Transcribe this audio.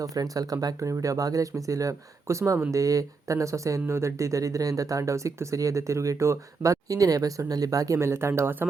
Friends, welcome back to video. Bhagyalakshmi serial Kusuma ಮುಂದೆಯೇ ತನ್ನ ಸೊಸೆಯನ್ನು ದಡ್ಡಿ ದರಿದ್ರೆಯಿಂದ ತಾಂಡವ್ ಸಿಕ್ತು ಸರಿಯಾದ ತಿರುಗೇಟು. ಹಿಂದಿನ ಎಪಿಸೋಡ್ನಲ್ಲಿ ಭಾಗ್ಯ ಮೇಲೆ ತಾಂಡವ.